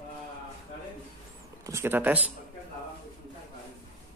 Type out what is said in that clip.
Terus kita tes.